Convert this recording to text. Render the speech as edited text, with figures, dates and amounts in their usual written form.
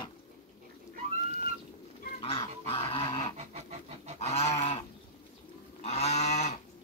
(no speech)